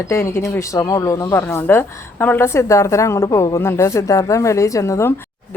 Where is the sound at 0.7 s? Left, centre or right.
Left.